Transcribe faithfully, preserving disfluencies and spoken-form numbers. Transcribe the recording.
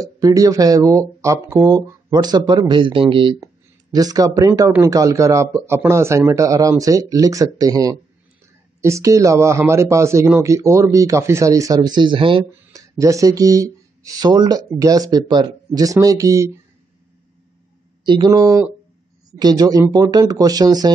P D F है वो आपको व्हाट्सएप पर भेज देंगे, जिसका प्रिंट आउट निकाल कर आप अपना असाइनमेंट आराम से लिख सकते हैं। इसके अलावा हमारे पास इग्नू की और भी काफ़ी सारी सर्विसेज हैं, जैसे कि sold gas paper, जिसमें कि इग्नू के जो इम्पोर्टेंट क्वेश्चंस हैं।